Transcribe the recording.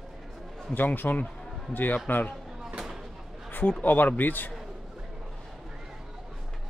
Junction যে আপনার foot over bridge.